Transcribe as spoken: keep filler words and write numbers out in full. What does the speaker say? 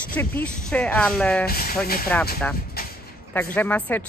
Piszczy, piszczy, ale to nieprawda. Także maseczka.